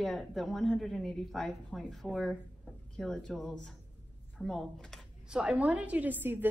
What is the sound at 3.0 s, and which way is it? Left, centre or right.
A woman's voice, centre.